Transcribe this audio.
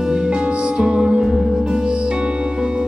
Stars.